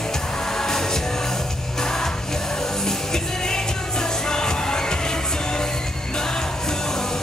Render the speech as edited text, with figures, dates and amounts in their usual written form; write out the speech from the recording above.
'Cause an angel touched my heart and took my cool.